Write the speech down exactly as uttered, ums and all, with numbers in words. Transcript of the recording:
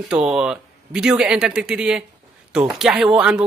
तो वीडियो के एंड तक देखते रहिए। तो क्या है वो अनबॉक्सिंग।